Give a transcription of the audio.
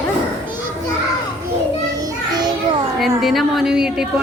എന്തിനാ മോന് വീട്ടിൽ?